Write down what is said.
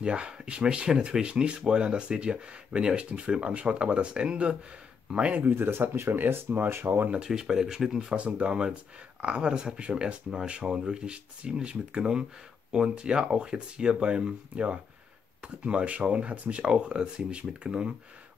Ja, ich möchte hier natürlich nicht spoilern, das seht ihr, wenn ihr euch den Film anschaut, aber das Ende, meine Güte, das hat mich beim ersten Mal schauen, natürlich bei der geschnittenen Fassung damals, aber das hat mich beim ersten Mal schauen wirklich ziemlich mitgenommen. Und ja, auch jetzt hier beim, ja, dritten Mal schauen hat es mich auch ziemlich mitgenommen.